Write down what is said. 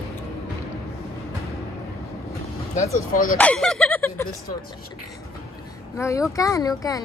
That's as far as I can go. Then this starts. No, you can, you can.